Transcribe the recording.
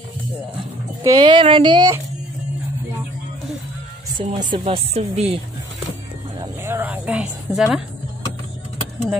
Okay, ready? Ya. Semua serba-serbi. Warna merah, guys. Zara?